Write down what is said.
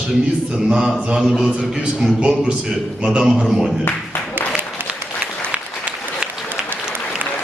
Місце на загальнобілоцерківському конкурсі «Мадам Гармонія».